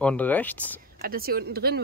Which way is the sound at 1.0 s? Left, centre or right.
Right.